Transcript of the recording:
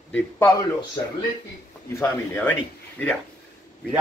De Pablo Cerletti y familia. Vení, mirá. Mirá.